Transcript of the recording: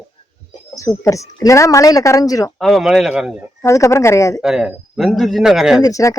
Super. இல்லைன்னா மலையில கரைஞ்சிரும். ஆமாம், மலையில கரைஞ்சிரும். அதுக்கப்புறம் கரையாது. கரையாது. வெந்துருச்சுன்னா கரையாது. வெந்துருச்சுன்னா.